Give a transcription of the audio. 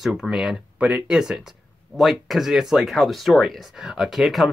Superman, but it isn't. Like, because it's like how the story is. A kid comes